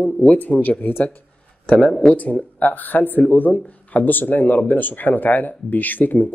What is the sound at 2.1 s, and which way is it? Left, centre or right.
Speech, left.